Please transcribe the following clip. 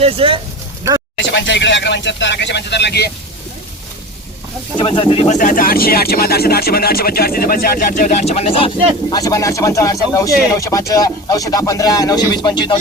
845 इकडे 1175, 1175 लागी 800, 805, 810, 815, 825, 800, 800, 850, 850, 855, 800, 900, 905, 910, 15, 920, 25.